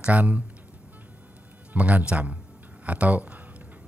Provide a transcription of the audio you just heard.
Akan mengancam atau.